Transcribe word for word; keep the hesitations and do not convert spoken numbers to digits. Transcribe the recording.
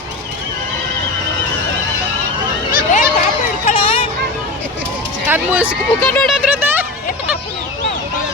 ಅದ್ ಮುಸ್ಕು ಮುಖ ನೋಡೋದ್ರದ.